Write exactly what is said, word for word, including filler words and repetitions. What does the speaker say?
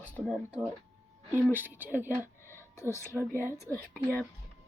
Prostu mam to i myślicie, jak ja to zrobię, coś piję.